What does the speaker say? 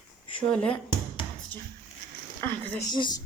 Şöyle atacağım. Arkadaşlar.